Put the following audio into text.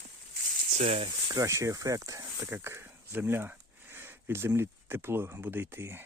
Це кращий ефект, так як від землі тепло буде йти.